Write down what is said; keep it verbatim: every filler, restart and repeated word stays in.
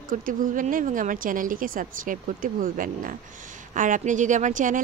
করতে ভুলবেন না এবং আমার চ্যানেলটিকে সাবস্ক্রাইব করতে ভুলবেন না। আর আপনি যদি আমার চ্যানেল